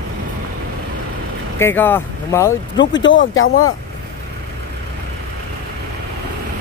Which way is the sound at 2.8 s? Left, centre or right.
Left.